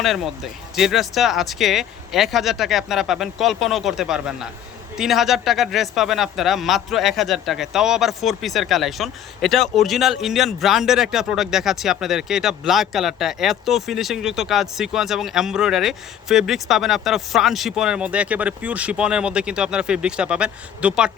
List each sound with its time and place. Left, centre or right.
0.0 s speech: centre